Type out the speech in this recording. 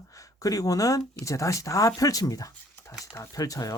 그리고는 이제 다시 다 펼칩니다. 다시 다 펼쳐요.